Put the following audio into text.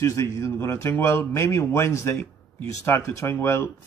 Tuesday you're going to train well. Maybe Wednesday you start to train well.